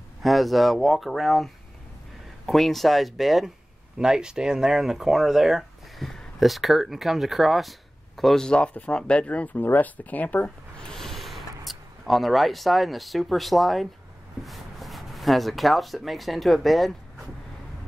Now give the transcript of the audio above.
Has a walk around queen size bed, nightstand there in the corner there. This curtain comes across, closes off the front bedroom from the rest of the camper. On the right side in the super slide, has a couch that makes into a bed.